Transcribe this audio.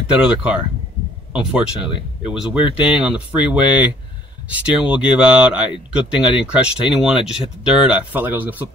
That other car, unfortunately. It was a weird thing on the freeway. Steering wheel gave out. Good thing I didn't crash into anyone. I just hit the dirt. I felt like I was gonna flip.